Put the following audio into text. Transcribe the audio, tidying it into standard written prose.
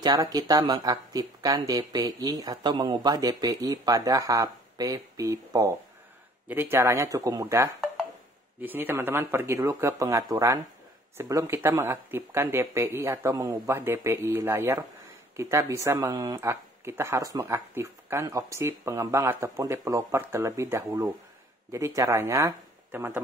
Cara kita mengaktifkan DPI atau mengubah DPI pada HP Vivo. Jadi caranya cukup mudah. Di sini teman-teman pergi dulu ke pengaturan. Sebelum kita mengaktifkan DPI atau mengubah DPI layar, kita harus mengaktifkan opsi pengembang ataupun developer terlebih dahulu. Jadi caranya, teman-teman.